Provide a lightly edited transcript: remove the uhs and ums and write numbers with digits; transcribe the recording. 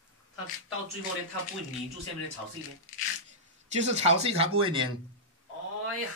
它到最后呢，它不会粘住下面的草屑呢？就是草屑它不会粘。哎呀。